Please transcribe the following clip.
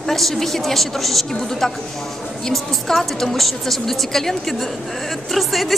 Перший вихід я ще трошечки буду так їм спускати, тому що це ж будуть ці коленки труситися.